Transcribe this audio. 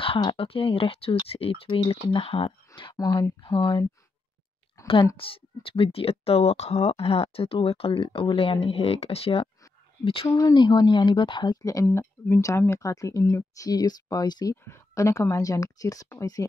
حار، okay، ريحته تبين لك إنه حار. مهم هون كانت بدي أتذوقها، ها تذويق الأولى يعني هيك أشياء. بتشوفوني هون يعني بضحك لأن بنت عمي قالت لي إنه كتير spicy، أنا كمان جاني كتير spicy.